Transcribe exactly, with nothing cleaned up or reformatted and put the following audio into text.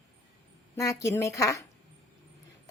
น่ากินไหมคะ?